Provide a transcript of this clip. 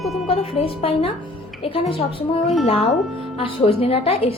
প্রথম কথা ফ্রেশ পাই না, এখানে সবসময় ওই লাউ আর সজনে ডাঁটা।